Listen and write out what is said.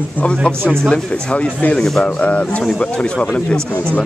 Obviously, onto the Olympics, how are you feeling about the 2012 Olympics coming to London?